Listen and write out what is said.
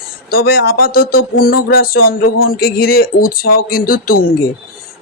তবে আপাতত পূর্ণগ্রাস চন্দ্রগ্রহণকে ঘিরে উৎসাহ কিন্তু তুঙ্গে।